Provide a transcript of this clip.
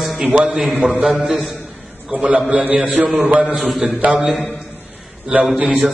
Igual de importantes como la planeación urbana sustentable, la utilización.